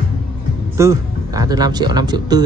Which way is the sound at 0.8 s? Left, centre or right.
Centre.